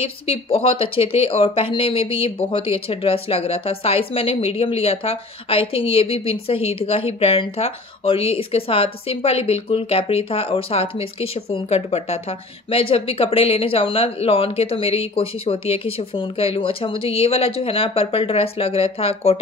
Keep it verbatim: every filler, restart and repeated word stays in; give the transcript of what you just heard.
Sleeves भी बहुत अच्छे थे और पहनने में भी ये बहुत ही अच्छा ड्रेस लग रहा था। साइज़ मैंने मीडियम लिया था, I think ये भी बिन शहीद का ही ब्रांड था। और ये इसके साथ सिंपल ही बिल्कुल कैपरी था और साथ में इसके शफून का दुपट्टा था। मैं जब भी कपड़े लेने जाऊँ ना लॉन के, तो मेरी कोशिश होती है कि शफून का ही लूँ। अच्छा, मुझे ये वाला जो है ना पर्पल ड्रेस लग रहा था, कॉटन।